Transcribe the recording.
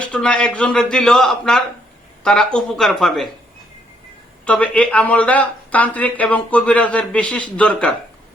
না একজনের দিলেও আপনার তারা উপকার পাবে। তবে এই আমলটা তান্ত্রিক এবং কবিরাজের বিশেষ দরকার।